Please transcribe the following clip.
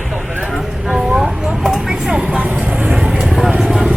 โอ้หัวโค้งไม่จบอ่ะ